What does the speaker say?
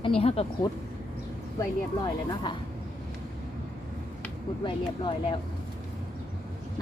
อันนี้เราก็ขุด ไว้เรียบร้อยแล้วเนาะค่ะ ขุดไว้เรียบร้อยแล้ว